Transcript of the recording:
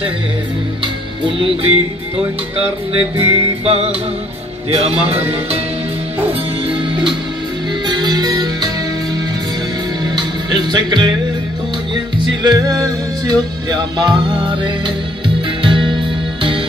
Con un grito en carne viva te amaré. En secreto y en silencio te amaré.